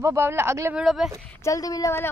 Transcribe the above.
अगले वीडियो पे जल्दी मिलने वाले।